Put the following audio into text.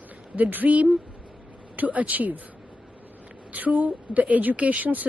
The dream to achieve through the education.